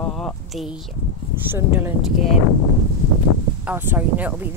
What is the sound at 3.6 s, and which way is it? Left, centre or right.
Speech, centre.